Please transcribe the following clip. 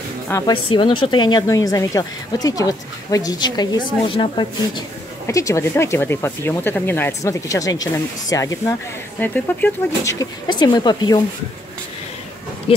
А, спасибо. Ну, что-то я ни одной не заметила. Вот видите, вот водичка есть, можно попить. Хотите воды? Давайте воды попьем. Вот это мне нравится. Смотрите, сейчас женщина сядет на эту и попьет водички. Если мы попьем.